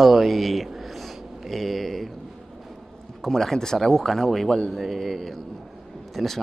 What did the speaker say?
Y cómo la gente se rebusca, ¿no? Porque igual tenés una